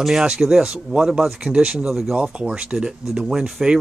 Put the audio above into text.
Let me ask you this. What about the conditions of the golf course? Did the wind favor